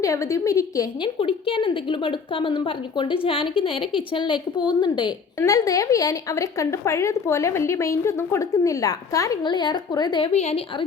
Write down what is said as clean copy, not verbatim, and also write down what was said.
രേവതിയും ഇരിക്കെ, ഞാൻ കുടിക്കാൻ എന്തെങ്കിലും എടുക്കാമെന്നും പറഞ്ഞുകൊണ്ട് ജാനകി നേരെ കിച്ചണിലേക്ക് പോകുന്നുണ്ട്. എന്നാൽ ദേവയാനി അവരെ കണ്ട് പഴയതുപോലെ വലിയ മൈൻഡൊന്നും കൊടുക്കുന്നില്ല. കാര്യങ്ങൾ ഏറെക്കുറെ ദേവയാനി.